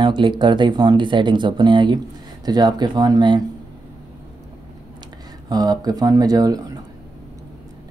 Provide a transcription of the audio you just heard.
Click करते ही phone की settings open हो जाएगी। तो जो आपके फ़ोन में जो।